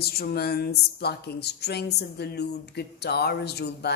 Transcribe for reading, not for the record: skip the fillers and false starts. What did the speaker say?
Instruments, plucking strings of the lute, guitar is ruled by